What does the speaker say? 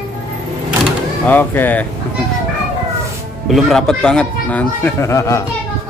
Oke. Belum rapat banget nanti.